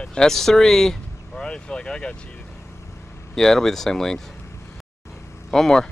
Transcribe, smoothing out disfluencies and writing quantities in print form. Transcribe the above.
That's 3. Or I feel like I got cheated. Yeah, it'll be the same length. One more.